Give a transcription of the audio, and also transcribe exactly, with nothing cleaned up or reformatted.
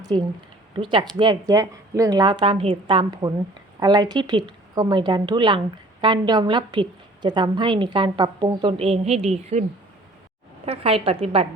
จริง รู้จักแยกแยะเรื่องราวตามเหตุตามผล อะไรที่ผิดก็ไม่ดันทุรัง การยอมรับผิดจะทำให้มีการปรับปรุงตนเองให้ดีขึ้น ถ้าใครปฏิบัติ